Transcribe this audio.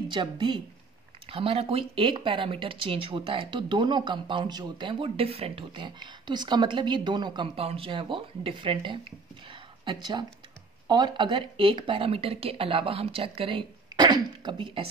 जब भी हमारा कोई एक पैरामीटर चेंज होता है तो दोनों कंपाउंड जो होते हैं वो डिफरेंट होते हैं, तो इसका मतलब ये दोनों कंपाउंड जो हैं वो डिफरेंट हैं। अच्छा, और अगर एक पैरामीटर के अलावा हम चेक करें, कभी ऐसा।